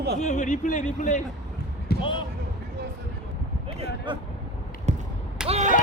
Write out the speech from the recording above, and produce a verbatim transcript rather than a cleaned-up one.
왜, 왜 리플레이 리플레이.